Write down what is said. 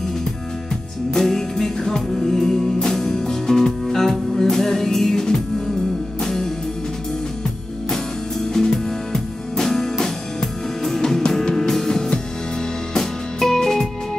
To make me come here, I'm letting you in.